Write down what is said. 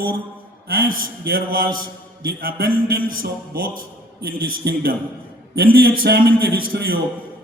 As there was the abundance of both in this kingdom. When we examine the history of